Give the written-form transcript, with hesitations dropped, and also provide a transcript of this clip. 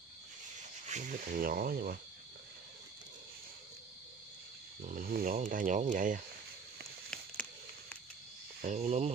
Nó mới còn nhỏ nha bạn. Mình không nhỏ, người ta nhỏ cũng vậy à. Đấy, núm.